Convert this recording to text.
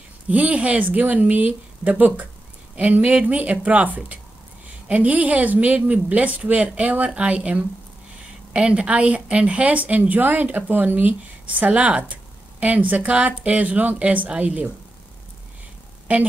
He has given me the book and made me a prophet, and He has made me blessed wherever I am, and has enjoined upon me salat and zakat as long as I live, and